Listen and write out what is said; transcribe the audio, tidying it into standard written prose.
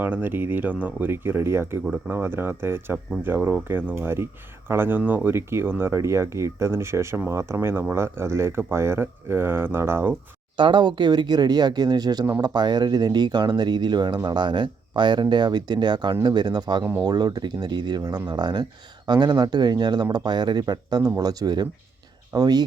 കാണുന്ന രീതിയിലൊന്ന് ഒരുക്കി റെഡിയാക്കി കൊടുക്കണം. അതിനകത്തെ ചപ്പും ചവറും ഒക്കെ ഒന്ന് വാരി കളഞ്ഞൊന്ന് ഒരുക്കി ഒന്ന് റെഡിയാക്കി ഇട്ടതിന് ശേഷം മാത്രമേ നമ്മൾ അതിലേക്ക് പയർ നടാവൂ. തടമൊക്കെ ഒരുക്കി റെഡിയാക്കിയതിന് ശേഷം നമ്മുടെ പയറരി ഈ കാണുന്ന രീതിയിൽ വേണം നടാൻ. പയറിന്റെ ആ വിത്തിന്റെ ആ കണ്ണ് വരുന്ന ഭാഗം മുകളിലോട്ടിരിക്കുന്ന രീതിയിൽ വേണം നടാൻ. അങ്ങനെ നട്ട് കഴിഞ്ഞാൽ നമ്മുടെ പയറരി പെട്ടെന്ന് മുളച്ച് വരും. അപ്പോൾ ഈ